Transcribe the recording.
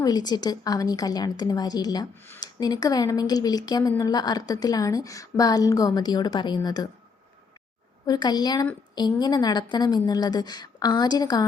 വിളിച്ചിട്ട് അവൻ ഈ കല്യാണത്തിന് വരില്ല. നിനക്ക് വേണമെങ്കിൽ വിളിക്കാമെന്നുള്ള അർത്ഥത്തിലാണ് ബാലൻ ഗോമതിയോട് പറയുന്നത്. ഒരു കല്യാണം എങ്ങനെ നടത്തണമെന്നുള്ളത് ആര്യന്.